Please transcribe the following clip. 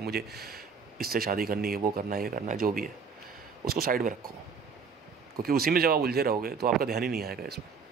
मुझे इससे शादी करनी है, वो करना है, ये करना है, जो भी है उसको साइड में रखो, क्योंकि उसी में जब आप उलझे रहोगे तो आपका ध्यान ही नहीं आएगा इसमें।